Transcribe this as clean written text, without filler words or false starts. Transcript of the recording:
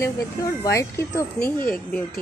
हुए थे और वाइट की तो अपनी ही एक ब्यूटी।